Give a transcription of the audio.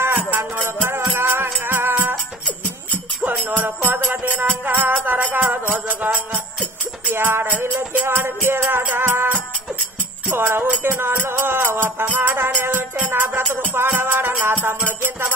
కన్నుడు పరవగాంగా కొన్నోడు కోతగా తినంగా తరకాల దోచుకోంగా ఏడవిల్లకి పేదాట తోడ పుట్టినోళ్ళు ఒక్క మాట అనేది ఉంటే నా బ్రతుకు పాడవాడ నా తమ్ముడు కింద.